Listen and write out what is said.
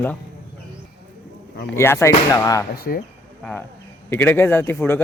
लाव. या साईडने लाव. हा. असे. हा, इकडे काय जाते पुढं.